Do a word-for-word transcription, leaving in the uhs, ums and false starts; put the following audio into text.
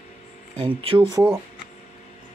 Enchufo.